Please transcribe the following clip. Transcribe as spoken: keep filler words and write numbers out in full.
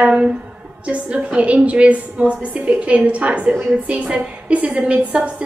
Um, just looking at injuries more specifically and the types that we would see. So this is a mid-substance.